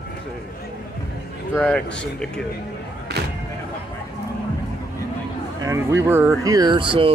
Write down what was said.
Drag Syndicate. And we were here, so